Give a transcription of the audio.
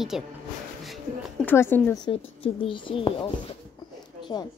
Egypt. It was in the 32 BC also.